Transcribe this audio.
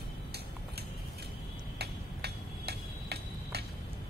(no speech)